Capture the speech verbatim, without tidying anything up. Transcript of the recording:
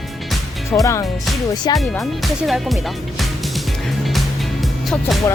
저랑 시루 시안이만 채식을 할 겁니다. 첫 정보라.